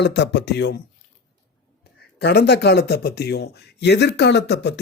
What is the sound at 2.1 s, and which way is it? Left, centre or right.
Speech, left.